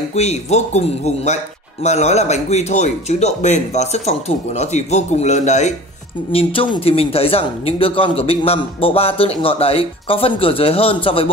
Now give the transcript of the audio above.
Quy vô cùng hùng mạnh. Mà nói là bánh quy thôi chứ độ bền và sức phòng thủ của nó thì vô cùng lớn đấy. Nhìn chung thì mình thấy rằng những đứa con của Big Mom, bộ ba tư lệnh ngọt đấy, có phân cửa dưới hơn so với bộ.